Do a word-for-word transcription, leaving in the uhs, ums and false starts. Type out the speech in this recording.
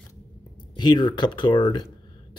Heater Cup card.